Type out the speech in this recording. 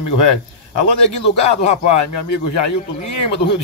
Amigo velho. Alô, Neguinho do Gado, rapaz, meu amigo Jailton Lima, do Rio de